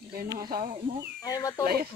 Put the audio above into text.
Kaya ng asawa mo. Ay, matulog.